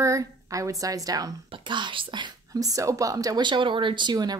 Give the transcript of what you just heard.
I would size down. But gosh, I'm so bummed. I wish I would ordered two and never.